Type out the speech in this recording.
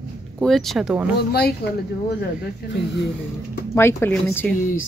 कोई अच्छा तो ना। वो माइक वाला जो वो ज़्यादा अच्छा। फिर ये ले। माइक वाली में चाहिए।